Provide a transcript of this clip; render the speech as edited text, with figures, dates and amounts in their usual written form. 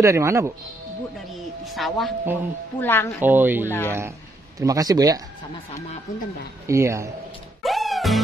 Dari mana, Bu? Ibu dari sawah. Oh. Pulang. Oh pulang. Iya. Terima kasih, Bu ya. Sama-sama, punten, Pak. Iya.